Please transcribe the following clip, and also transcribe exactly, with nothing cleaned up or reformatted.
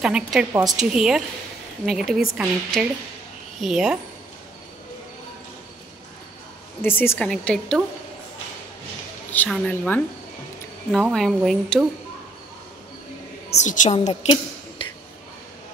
Connected positive here, negative is connected here. This is connected to channel one. Now I am going to switch on the kit.